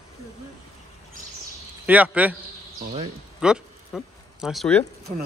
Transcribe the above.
Are you happy? All right. Good? Good. Nice to hear.